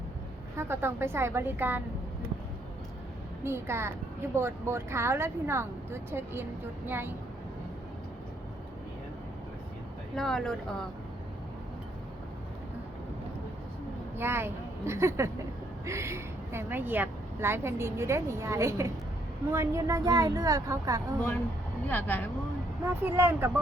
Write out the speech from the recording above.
เฮาก็ต้องไปใช้บริการ นี่ก็อยู่โบสถ์ โบสถ์ขาวแล้วพี่น้อง จุดเช็คอิน จุดใหญ่ รอรถออก ยาย ได้มาเหยียบหลายแผ่นดินอยู่เด้นี่ยาย ม่วนอยู่เนาะยาย เรือเขากะ เออ ม่วน เรือก็ม่วน มาฟินแลนด์ก็บ่